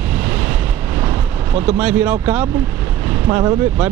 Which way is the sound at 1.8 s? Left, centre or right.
Centre.